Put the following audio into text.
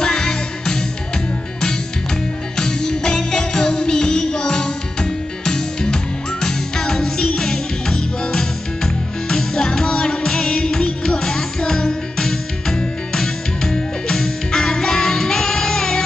Vente conmigo, aún sigue vivo tu amor en mi corazón. Háblame.